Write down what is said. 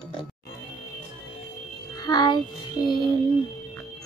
Hi friend.